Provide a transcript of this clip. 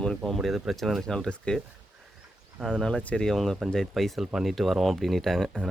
முறை போக முடியாது, பிரச்சனை இருந்துச்சுனாலும் ரிஸ்க்கு. அதனால் சரி அவங்க பஞ்சாயத்து பைசல் பண்ணிட்டு வரோம் அப்படின்ட்டாங்க.